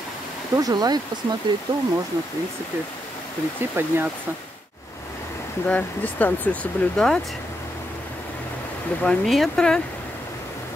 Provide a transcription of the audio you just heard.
Кто желает посмотреть, то можно, в принципе, прийти, подняться. Да, дистанцию соблюдать. 2 метра.